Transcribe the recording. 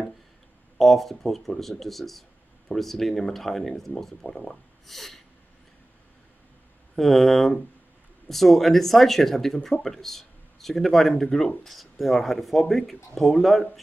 After post-protein synthesis. Probably selenium methionine is the most important one. And these side chains have different properties. So you can divide them into groups. They are hydrophobic, polar,